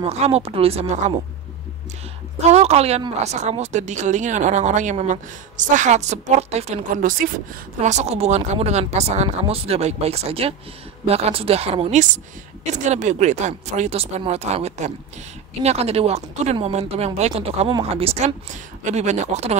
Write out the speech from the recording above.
Kamu, peduli sama kamu. Kalau kalian merasa kamu sudah dikelilingi dengan orang-orang yang memang sehat, suportif, dan kondusif, termasuk hubungan kamu dengan pasangan kamu sudah baik-baik saja, bahkan sudah harmonis, it's gonna be a great time for you to spend more time with them. Ini akan jadi waktu dan momentum yang baik untuk kamu menghabiskan lebih banyak waktu dengan